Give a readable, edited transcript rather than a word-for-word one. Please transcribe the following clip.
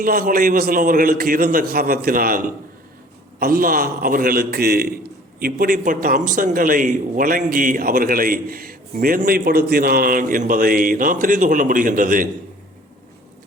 அலைஹி வஸல்லம் அவர்களுக்கு இருந்த காரணத்தினால் அல்லாஹ் அவர்களுக்கு இப்படிப்பட்ட அம்சங்களை வழங்கி அவர்களை மேன்மைப்படுத்தினான் என்பதை நாம் தெரிந்து கொள்ள முடிகின்றது.